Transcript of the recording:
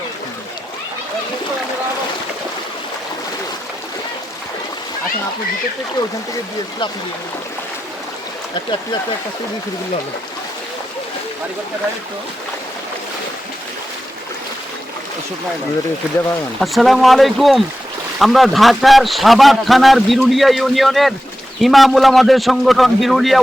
আসেন, আপনি ভিতর থেকে ওইখান থেকে দিয়ে দিলে আপনি একটা একটা একটা একটা দিয়ে শুরু করলে হবে। আসসালামু আলাইকুম। আমরা ঢাকার সাভার থানার বিরুলিয়া ইউনিয়নের ইমাম উলামাদের সংগঠন বিরুলিয়া।